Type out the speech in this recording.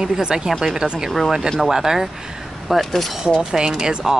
Because I can't believe it doesn't get ruined in the weather. But this whole thing is all